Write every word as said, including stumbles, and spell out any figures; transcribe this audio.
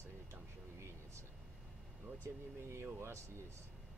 Или там, чем в Виннице. Но, тем не менее, и у вас есть.